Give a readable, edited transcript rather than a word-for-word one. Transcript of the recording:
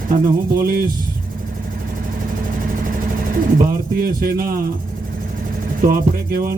અને હું બોલીશ ભારતીય સેના, તો આપણે કહેવાનું.